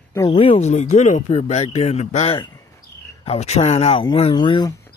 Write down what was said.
The rims look good up here back there in the back. I was trying out one rim.